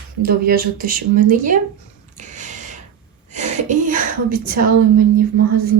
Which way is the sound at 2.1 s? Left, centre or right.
Centre.